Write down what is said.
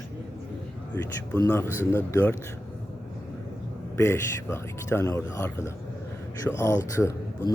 3. Bunun arkasında 4, 5. Bak iki tane orada arkada. Şu 6. Bunun